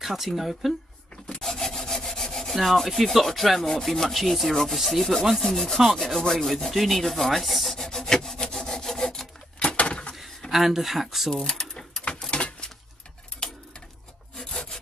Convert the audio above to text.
Cutting open. Now, if you've got a Dremel, it'd be much easier, obviously, but one thing you can't get away with, you do need a vise and a hacksaw.